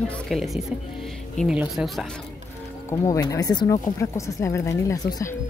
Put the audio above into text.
Que les hice y ni los he usado. Como ven, a veces uno compra cosas, la verdad, ni las usa.